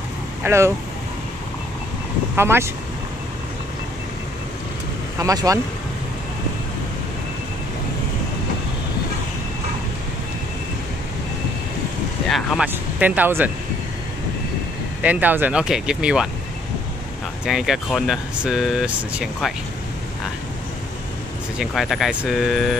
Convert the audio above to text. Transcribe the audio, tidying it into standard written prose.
Hello. How much? How much one? Yeah, how much? 10,000. 10,000. Okay, give me one. 啊，这样一个 cone 呢是10,000块啊，10,000块大概是。